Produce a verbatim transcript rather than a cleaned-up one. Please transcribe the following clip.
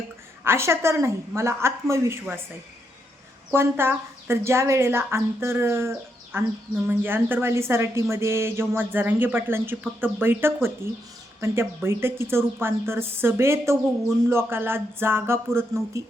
आशा तर नाही, मला आत्मविश्वास आहे. कोणता? तर ज्या वेळेला आंतर अं म्हणजे आंतरवाली सराटीमध्ये जेव्हा जरांगे पाटलांची फक्त बैठक होती, पण त्या बैठकीचं रूपांतर सभेत होऊन लोकाला जागा पुरत नव्हती.